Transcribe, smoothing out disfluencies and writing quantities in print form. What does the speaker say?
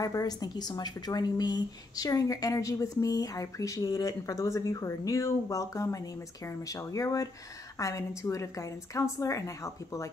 Thank you so much for joining me, sharing your energy with me. I appreciate it. And for those of you who are new, welcome. My name is Karen Michelle Yearwood. I'm an intuitive guidance counselor, and I help people like